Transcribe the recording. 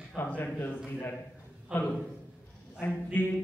comes and tells me that, hello. And they